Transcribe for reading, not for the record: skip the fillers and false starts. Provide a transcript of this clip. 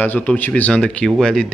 Eu estou utilizando aqui o LD.